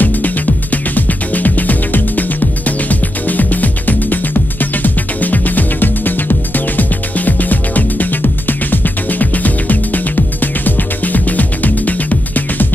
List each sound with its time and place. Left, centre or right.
0.0 s music: left